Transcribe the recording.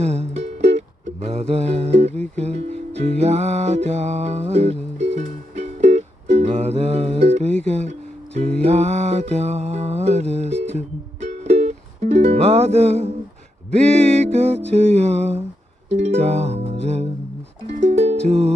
Mothers, be good to your daughters too. Mothers, be good to your daughters too. Mother, be good to your daughters too.